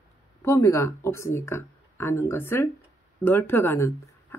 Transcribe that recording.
범위가 없으니까 아는 것을 넓혀가는.